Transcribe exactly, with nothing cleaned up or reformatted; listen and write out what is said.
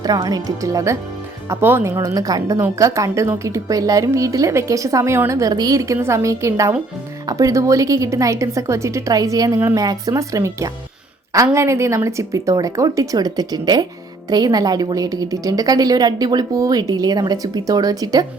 മാത്രമാണ് ഇട്ടിട്ടുള്ളത്. അപ്പോൾ നിങ്ങളൊന്ന് കണ്ടു നോക്കുക. കണ്ടു നോക്കിയിട്ട് ഇപ്പോൾ എല്ലാവരും വീട്ടിൽ വെക്കേഷൻ സമയമാണ്, വെറുതെ ഇരിക്കുന്ന സമയമൊക്കെ ഉണ്ടാവും. അപ്പോൾ ഇതുപോലെയൊക്കെ കിട്ടുന്ന ഐറ്റംസൊക്കെ വെച്ചിട്ട് ട്രൈ ചെയ്യാൻ നിങ്ങൾ മാക്സിമം ശ്രമിക്കുക. അങ്ങനെ ഇതേ നമ്മൾ ചിപ്പിത്തോടൊക്കെ ഒട്ടിച്ചു കൊടുത്തിട്ടുണ്ട്. ഇത്രയും നല്ല അടിപൊളിയായിട്ട് കിട്ടിയിട്ടുണ്ട്. കണ്ടില്ലേ, ഒരു അടിപൊളി പൂവ് കിട്ടിയില്ലേ നമ്മുടെ ചിപ്പിത്തോട് വെച്ചിട്ട്.